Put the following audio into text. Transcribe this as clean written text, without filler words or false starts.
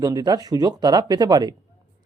প্রতিদ্বন্দ্বিতার সুযোগ তারা পেতে পারে।